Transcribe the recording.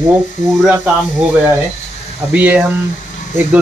वो पूरा काम हो गया है। अभी ये हम एक दो।